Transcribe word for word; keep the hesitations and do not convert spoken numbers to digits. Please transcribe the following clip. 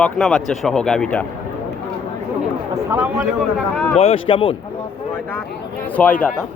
বকনা বাচ্চা সহ গাভিটা বয়স কেমন? ছয় দাঁত।